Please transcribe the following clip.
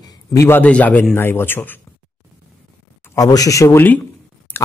বিবাদে যাবেন না এবছর। অবশেষে বলি,